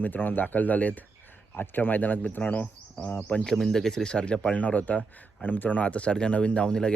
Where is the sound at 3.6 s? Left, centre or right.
Centre.